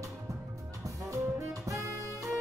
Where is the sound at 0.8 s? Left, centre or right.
Right.